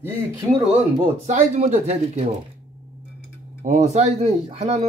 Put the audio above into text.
이 기물은 뭐 사이즈 먼저 대드릴게요. 사이즈는 하나는.